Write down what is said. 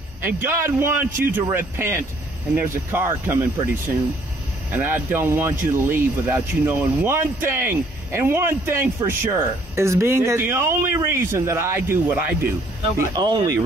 And God wants you to repent. And there's a car coming pretty soon. And I don't want you to leave without you knowing one thing, and one thing for sure. Is being that the only reason that I do what I do, the only